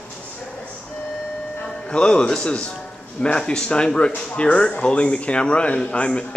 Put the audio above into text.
Hello, this is Matthew Steinbrueck here holding the camera, and I'm